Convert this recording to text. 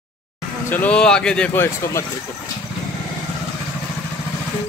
चलो आगे देखो, इसको मत देखो.